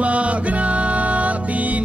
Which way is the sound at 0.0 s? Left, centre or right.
Right.